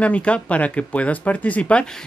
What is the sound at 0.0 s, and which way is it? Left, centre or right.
Speech, centre.